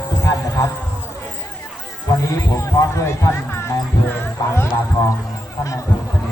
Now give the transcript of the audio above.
ทุกท่านนะครับ วันนี้ผมพร้อมด้วยท่านนายอำเภอปางศิลาทอง ท่านนายอำเภอเสน่